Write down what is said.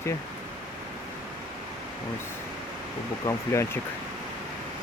Ось по бокам флянчик.